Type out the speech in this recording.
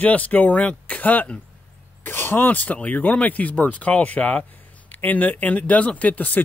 Just go around cutting constantly. You're going to make these birds call shy, and it doesn't fit the